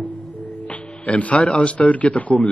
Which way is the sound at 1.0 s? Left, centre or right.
Left.